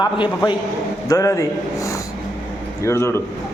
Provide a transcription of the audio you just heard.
పాపకి పోయి దోలేది. ఏడు చూడు.